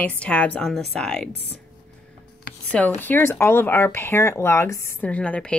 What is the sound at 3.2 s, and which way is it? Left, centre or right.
Speech, left.